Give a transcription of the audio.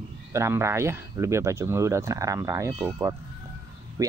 រ៉ាំរ៉ៃរបៀបជំងឺដល់ថ្នាក់រ៉ាំរ៉ៃព្រោះគាត់វា។